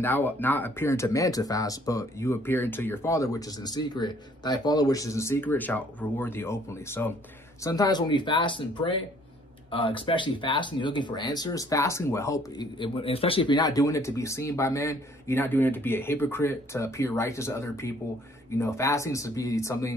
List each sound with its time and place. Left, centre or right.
0.0 s speech: centre